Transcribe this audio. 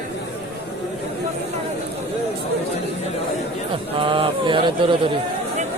প্লেয়ারের দৌড়াদৌড়ি।